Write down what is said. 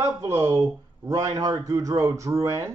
Buffalo, Reinhart, Goudreau, Drouin.